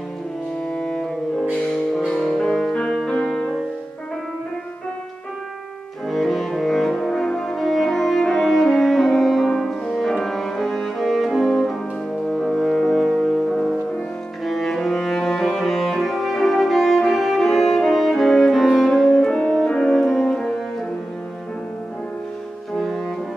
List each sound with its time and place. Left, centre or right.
0.7 s music: centre
2.2 s music: centre
6.0 s music: centre
22.8 s music: centre